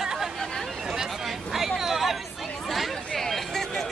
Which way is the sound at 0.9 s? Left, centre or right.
Centre.